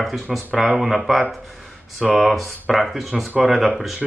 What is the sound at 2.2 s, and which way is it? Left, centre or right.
Speech, centre.